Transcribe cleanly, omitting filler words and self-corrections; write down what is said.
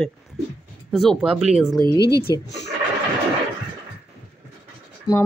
Зопы облезлые, видите? Мама.